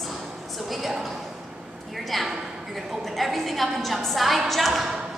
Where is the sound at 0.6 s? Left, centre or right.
Centre.